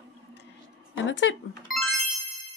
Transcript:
And that's it.